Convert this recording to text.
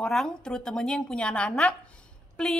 Orang, terutamanya yang punya anak-anak, please.